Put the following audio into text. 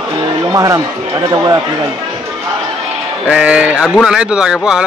Lo más grande, ¿para qué te voy a explicar? ¿Alguna anécdota que puedas hablar?